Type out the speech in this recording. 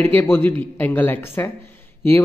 के opposite angle x है, ये।